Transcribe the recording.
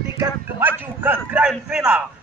Tiket maju ke grand final.